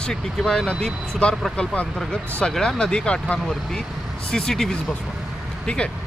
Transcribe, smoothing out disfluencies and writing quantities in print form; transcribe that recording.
City किंवा या नदी सुधार प्रकल्पाअंतर्गत सगळ्या नदीकाठांवरती CCTVs बसवा, ठीक आहे.